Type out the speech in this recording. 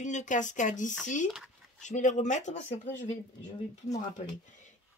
Une cascade ici. Je vais les remettre parce qu'après, je vais plus me rappeler.